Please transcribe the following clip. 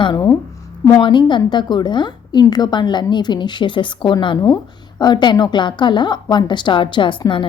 Morning అంతా కూడా ఇంట్లో పనులన్నీ ఫినిష్ చేసేసుకున్నాను. 10 o'clock అలా వంట స్టార్ట్ చేస్తున్నాను.